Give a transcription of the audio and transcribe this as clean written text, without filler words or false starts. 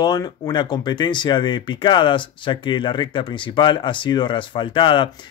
Con una competencia de picadas, ya que la recta principal ha sido reasfaltada.